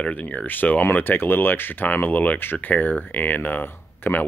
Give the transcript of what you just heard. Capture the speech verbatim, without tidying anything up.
Than yours. So I'm gonna take a little extra time, a little extra care, and uh, come out.